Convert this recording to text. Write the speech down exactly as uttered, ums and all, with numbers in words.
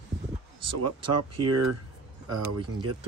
So up top here, uh, we can get